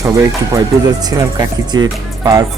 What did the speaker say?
সবাই একটু ভয় পেয়ে যাচ্ছিলাম, কাকি যে পাওয়ারফুল।